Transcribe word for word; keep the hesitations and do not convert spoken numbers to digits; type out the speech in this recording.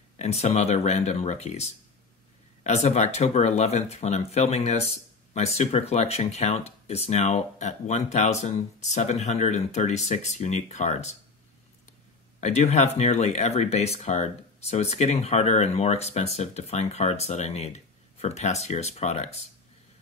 And some other random rookies. As of October eleventh, when I'm filming this, my Super Collection count is now at one thousand seven hundred thirty-six unique cards. I do have nearly every base card, so it's getting harder and more expensive to find cards that I need for past year's products.